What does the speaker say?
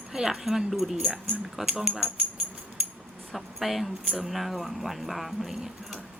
ถ้าอยากให้มันดูดีอะมันก็ต้องแบบ ซับแป้งเติมหน้าระหว่างวันบ้างอะไรเงี้ยค่ะ